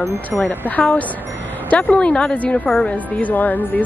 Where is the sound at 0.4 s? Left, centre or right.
Left.